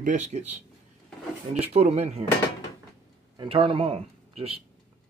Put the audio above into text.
Biscuits and just put them in here and turn them on. Just